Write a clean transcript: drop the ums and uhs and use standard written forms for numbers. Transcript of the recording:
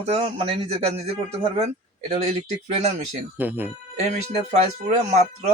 মানে নিজের কাজ নিজে করতে পারবেন। এটা হলো electric planer machine. হুম হুম এই মেশিনের প্রাইস পড়বে মাত্র